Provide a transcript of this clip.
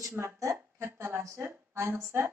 Marta kattalashib, ayniqsa.